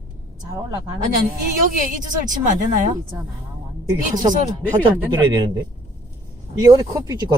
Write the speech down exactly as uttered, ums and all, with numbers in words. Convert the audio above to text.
잘 올라가는데. 아니 아니 이 여기에 이 주소를 치면 안 되나요? 있잖아. 완전. 이 여기 한참 주소를- 한참 두드려야 되는데. 이게 어디 커피집.